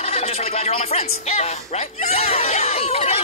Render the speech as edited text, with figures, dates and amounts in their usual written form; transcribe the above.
I'm just really glad you're all my friends. Yeah. Right? Yeah!